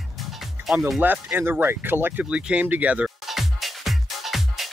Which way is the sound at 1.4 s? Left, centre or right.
Right.